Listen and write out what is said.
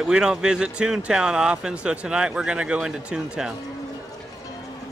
We don't visit Toontown often, so tonight we're going to go into Toontown.